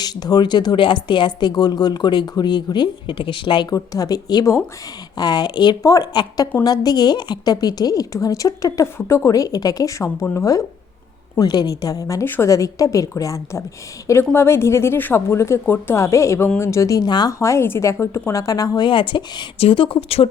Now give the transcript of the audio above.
ধৈর্য ধরে আস্তে আস্তে গোল গোল করে ঘুরিয়ে ঘুরিয়ে এটাকে সেলাই করতে হবে এবং এরপর একটা কোণার দিকে একটা পিঠে একটুখানি ছোট্ট একটা ফুটো করে এটাকে সম্পূর্ণভাবে উল্টে নিতে হবে, মানে সোজা দিকটা বের করে আনতে হবে। এরকমভাবে ধীরে ধীরে সবগুলোকে করতে হবে। এবং যদি না হয়, এই যে দেখো একটু কোনা কানা হয়ে আছে, যেহেতু খুব ছোট।